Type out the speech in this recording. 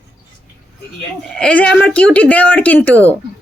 এই যে আমার কিউটি দেওয়ার কিন্তু।